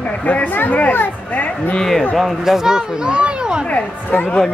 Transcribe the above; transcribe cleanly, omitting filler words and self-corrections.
Хорошо, нравится, да? Нет, там для взрослых. Нравится. Там же два.